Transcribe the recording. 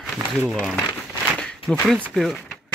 Дела. Ну, в принципе,